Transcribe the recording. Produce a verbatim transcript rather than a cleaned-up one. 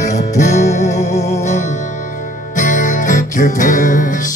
Αγαπούν και πώς.